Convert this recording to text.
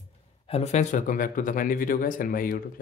Hello friends, welcome back to the my new video guys and my YouTube.